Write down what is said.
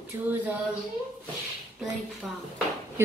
To the playground.